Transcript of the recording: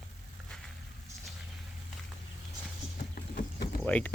White.